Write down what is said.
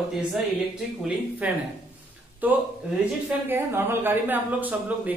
ऐसा electric cooling fan है। तो रिजिड फैन क्या है, नॉर्मल गाड़ी में आप लोग सब लोग।